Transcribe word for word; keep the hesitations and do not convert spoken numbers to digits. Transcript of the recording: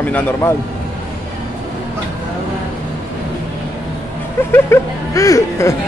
Caminar normal.